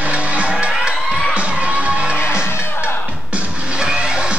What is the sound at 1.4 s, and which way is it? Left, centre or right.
Music, right.